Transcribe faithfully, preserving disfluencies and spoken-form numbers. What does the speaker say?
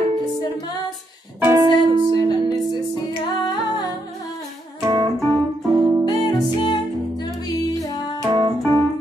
De ser más, te seduce la necesidad, pero se te olvida.